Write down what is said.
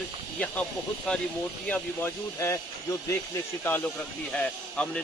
यहाँ बहुत सारी मूर्तियाँ भी मौजूद है जो देखने से ताल्लुक़ रखती है। हमने।